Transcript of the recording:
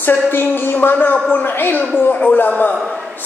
Setinggi mana pun ilmu ulama,